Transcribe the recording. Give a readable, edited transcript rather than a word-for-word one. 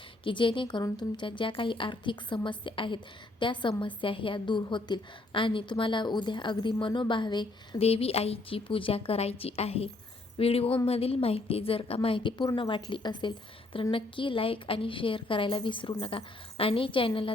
की जेणेकरून तुमच्या ज्या काही आर्थिक समस्या आहेत त्या समस्या ह्या दूर होतील आणि तुम्हाला उद्या अगदी मनोभावे देवी आईची पूजा करायची आहे. व्हिडिओमधील माहिती जर का माहितीपूर्ण वाटली असेल तर नक्की लाईक आणि शेअर करायला विसरू नका आणि चॅनलला.